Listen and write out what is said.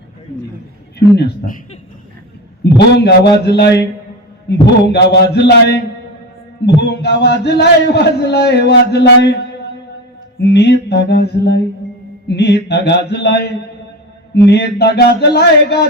शून्य असतात. भोंगा वाजलाय, भोंगा वाजलाय, भोंगा वाजलाय, वाजलाय, वाजलाय, नेता गाजलाय, नेता गाजलाय, नेता गाजलाय.